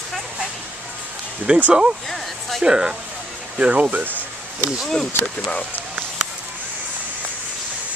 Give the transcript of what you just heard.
Kind of heavy. You think so? Yeah, it's like Here. Here, hold this. Let me check him out.